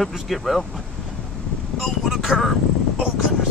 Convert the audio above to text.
Just get rid of. Oh, what a curve. Oh, goodness.